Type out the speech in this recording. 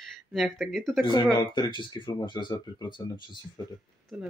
Nějak tak je to takové. Mě zajímalo, který český film má 65% na ČSFD. To.